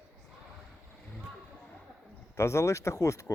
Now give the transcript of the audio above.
Та залиште хустку.